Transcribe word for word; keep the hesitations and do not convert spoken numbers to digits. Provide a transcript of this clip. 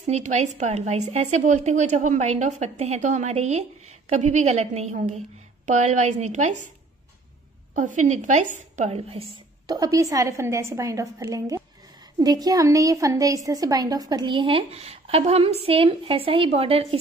Knit wise pearl wise, ऐसे बोलते हुए जब हम बाइंड ऑफ करते हैं तो हमारे ये कभी भी गलत नहीं होंगे। Pearl wise knit wise और फिर knit wise pearl wise. तो अब ये सारे फंदे ऐसे बाइंड ऑफ कर लेंगे। देखिए हमने ये फंदे इस तरह से बाइंड ऑफ कर लिए हैं। अब हम सेम ऐसा ही बॉर्डर।